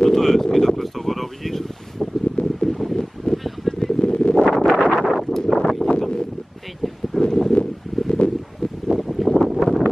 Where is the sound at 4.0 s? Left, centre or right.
Left.